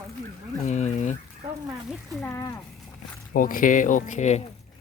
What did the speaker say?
หินนั่นแหละ อืม ต้องมามิถุนา โอเค โอเค